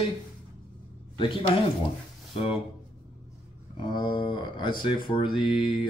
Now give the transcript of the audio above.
They keep my hands warm. So I'd say for the